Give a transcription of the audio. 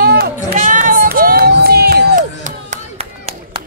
Bravo, momci!